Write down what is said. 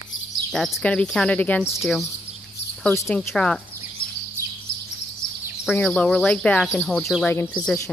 That's going to be counted against you. Posting trot. Bring your lower leg back and hold your leg in position.